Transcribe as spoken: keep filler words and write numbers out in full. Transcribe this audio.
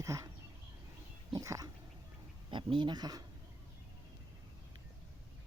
ค่ะ นี่ค่ะ แบบนี้นะคะ